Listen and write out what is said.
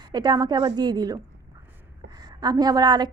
এটা আমাকে আবার দিয়ে দিল। আমি আবার আরেক।